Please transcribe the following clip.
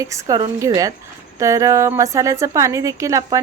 Mix करून घेऊयात. तर मसाल्याचं पाणी देखील आपण.